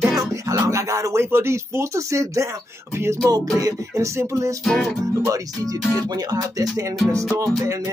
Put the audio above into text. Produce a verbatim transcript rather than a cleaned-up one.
Down. How long I gotta wait for these fools to sit down? Appears more clear in the simplest form. Nobody sees your tears when you're out there standing in the storm.